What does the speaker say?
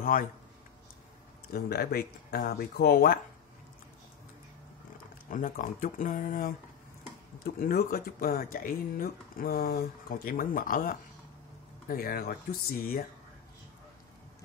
Thôi, đừng để bị khô quá, nó còn chút nó chút nước có chút chảy nước, còn chảy mỡ mỡ á, nó gọi là juicy á.